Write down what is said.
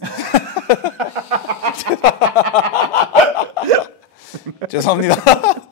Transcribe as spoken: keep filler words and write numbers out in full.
죄송합니다.